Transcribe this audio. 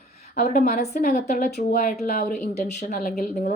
അവരുടെ മനസ്സിനകത്തുള്ള ട്രൂ ആയിട്ടുള്ള ആ ഒരു ഇൻറ്റൻഷൻ അല്ലെങ്കിൽ നിങ്ങളോട്.